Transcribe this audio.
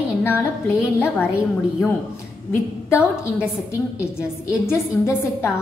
என்னால் பிளேனில் வரைய முடியும் without intersecting edges. Edges intersect.